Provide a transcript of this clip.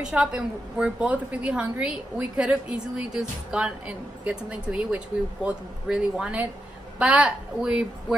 Shop and we're both really hungry. We could have easily just gone and get something to eat, which we both really wanted, but we were.